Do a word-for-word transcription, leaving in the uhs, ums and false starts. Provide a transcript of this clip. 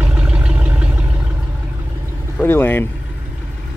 Pretty lame.